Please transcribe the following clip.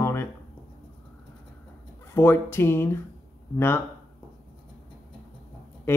On it. 14, no.